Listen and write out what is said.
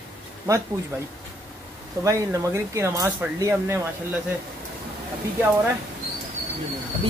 मत पूछ भाई। तो भाई मगरिब की नमाज़ पढ़ ली हमने माशाल्लाह से। अभी क्या हो रहा है? अभी।